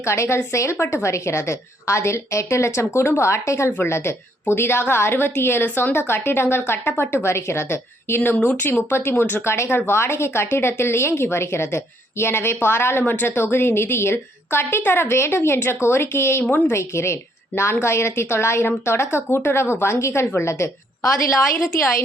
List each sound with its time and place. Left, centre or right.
0.0 s a woman's voice: left